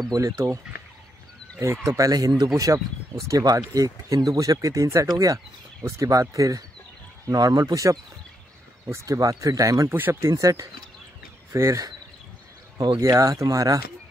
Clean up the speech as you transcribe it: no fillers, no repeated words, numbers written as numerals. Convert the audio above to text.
बोले तो एक तो पहले हिंदू पुशअप, उसके बाद एक हिंदू पुशअप के 3 सेट हो गया, उसके बाद फिर नॉर्मल पुशअप, उसके बाद फिर diamond pushup 3 set, फिर हो गया तुम्हारा।